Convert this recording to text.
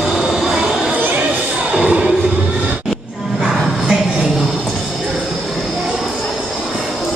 Thank you.